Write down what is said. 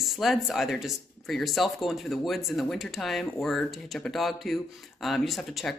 Sleds, either just for yourself going through the woods in the wintertime or to hitch up a dog to. You just have to check.